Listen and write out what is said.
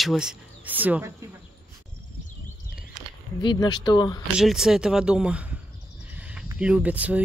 Все. Видно, что жильцы этого дома любят свою.